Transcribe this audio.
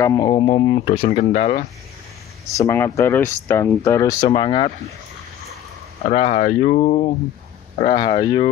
Umum Dusun Kendal. Semangat terus dan terus semangat. Rahayu, Rahayu.